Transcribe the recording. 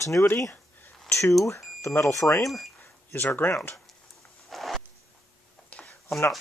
Continuity to the metal frame is our ground. I'm not